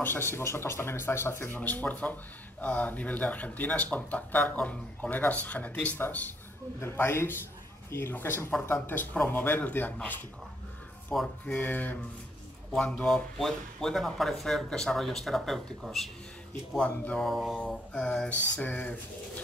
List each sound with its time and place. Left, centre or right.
0.0 s speech: left
6.8 s speech: left
11.1 s mantra: centre
11.4 s speech: left
12.7 s speech: centre
16.7 s mantra: centre
18.6 s speech: left